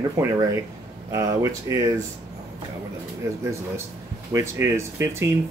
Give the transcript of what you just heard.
Point array, which is, oh God, there's a list, which is 15.